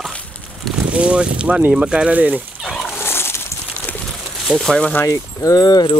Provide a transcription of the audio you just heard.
โอ้ยว่าหนีมาไกลแล้วเด้นี่ ยังถอยมาหาอีก เออดู